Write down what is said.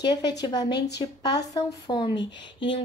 Que efetivamente passam fome em um